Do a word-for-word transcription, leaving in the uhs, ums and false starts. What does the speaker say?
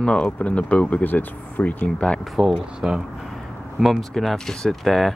I'm not opening the boot because it's freaking packed full, so Mum's gonna have to sit there.